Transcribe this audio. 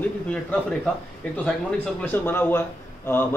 क्योंकि ये ट्रफ रेखा, एक तो साइक्लोनिक सर्कुलेशन बना हुआ है।